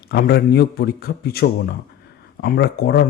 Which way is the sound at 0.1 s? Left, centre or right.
Left.